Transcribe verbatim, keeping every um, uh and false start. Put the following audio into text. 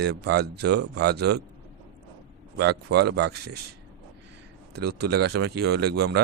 ভাজ্য, ভাজক, ভাগফল, ভাগশেষ। তাহলে উত্তর লেখার সময় কীভাবে লিখবো আমরা?